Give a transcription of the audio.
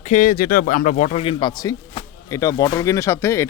যেটা আমরা bottle green পাচ্ছি, এটা বটল গ্রিনের সাথে।